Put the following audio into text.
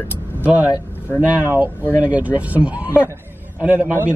But for now, we're gonna go drift some more. I know that might be